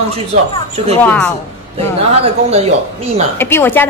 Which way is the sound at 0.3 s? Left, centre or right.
Right.